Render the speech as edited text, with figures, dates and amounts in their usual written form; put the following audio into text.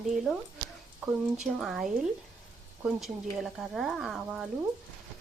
కొంచెం ఆయిల్, కొంచెం జీలకర్ర, ఆవాలు.